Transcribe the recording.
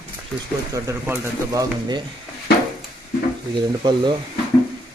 చూసుకోవచ్చు, udder quality అంతా బాగుంది. ఇది రెండు పళ్ళు.